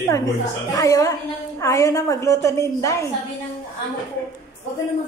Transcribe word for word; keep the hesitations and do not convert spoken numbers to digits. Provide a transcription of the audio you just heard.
Ayaw, ayaw na magluto ni Inday. Sabi ng amo ko, huwag ka na.